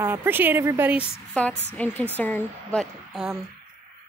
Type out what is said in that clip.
Appreciate everybody's thoughts and concern, but